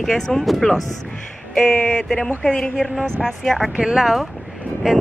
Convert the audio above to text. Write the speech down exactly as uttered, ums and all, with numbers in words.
Que es un plus. Eh, tenemos que dirigirnos hacia aquel lado.